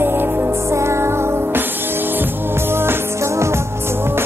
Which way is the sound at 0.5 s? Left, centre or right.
Right.